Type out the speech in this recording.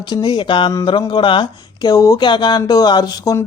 వచ్చింది. ఇక అందరం కూడా కేవు కేక అంటూ అరుచుకుంటూ.